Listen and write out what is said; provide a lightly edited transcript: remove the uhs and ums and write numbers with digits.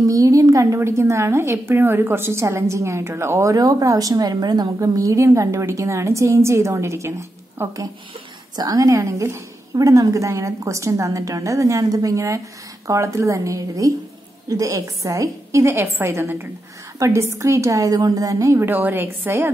Median കണ്ടുപിടിക്കുന്നതാണ് എപ്പോഴും ഒരു കുറച്ച് ചലഞ്ചിങ് ആയിട്ടുള്ള. ഓരോ പ്രാവശ്യം വരുമ്പോഴും നമുക്ക് മീഡിയൻ കണ്ടുപിടിക്കുന്നതാണ് ചേഞ്ച് ചെയ്തുകൊണ്ടിരിക്കുന്നത്. ഓക്കെ, സോ അങ്ങനെയാണെങ്കിൽ ഇവിടെ നമുക്കിത് അങ്ങനെ ക്വസ്റ്റ്യൻ തന്നിട്ടുണ്ട്. അത് ഞാനിതിപ്പോൾ ഇങ്ങനെ കോളത്തിൽ തന്നെ എഴുതി. ഇത് XI, ഇത് FI തന്നിട്ടുണ്ട്. അപ്പൊ ഡിസ്ക്രീറ്റ് ആയതുകൊണ്ട് തന്നെ ഇവിടെ ഒരു XI.